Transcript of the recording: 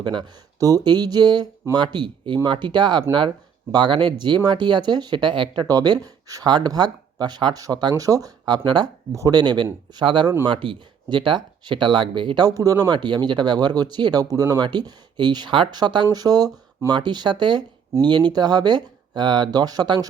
না। তো এই যে মাটি, এই মাটিটা আপনার বাগানের যে মাটি আছে সেটা একটা টবের 60 ভাগ বা 60% আপনারা ভরে নেবেন। সাধারণ মাটি যেটা, সেটা লাগবে। এটাও পুরনো মাটি, আমি যেটা ব্যবহার করছি এটাও পুরনো মাটি। এই 60% মাটির সাথে নিয়ে নিতে হবে 10%